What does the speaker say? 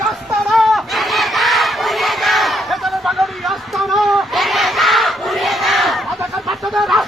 আস্তানা, এখানে বাঙালি আস্তানা, রাজাকার বাচ্চাদের।